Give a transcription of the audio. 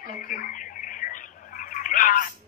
Okay.